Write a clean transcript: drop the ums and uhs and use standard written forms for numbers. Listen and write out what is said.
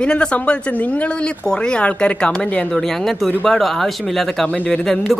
പിന്നെന്താ സംഭവിച്ചത്, നിങ്ങളിൽ കുറേ ആൾക്കാർ കമൻറ്റ് ചെയ്യാൻ തുടങ്ങി. അങ്ങനത്തെ ഒരുപാട് ആവശ്യമില്ലാത്ത കമൻറ്റ് വരുന്നത് എന്ത്.